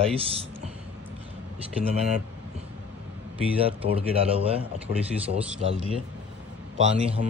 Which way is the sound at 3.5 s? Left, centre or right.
Right.